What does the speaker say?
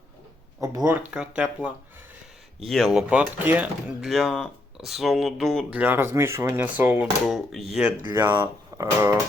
Обгортка тепла. Є лопатки для солоду, для розмішування солоду, є для